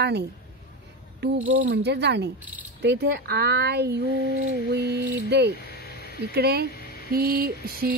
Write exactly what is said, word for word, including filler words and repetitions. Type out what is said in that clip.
जाणे. To go म्हणजे जाणे. तर इथे I, you, we, दे. इकडे ही, शी.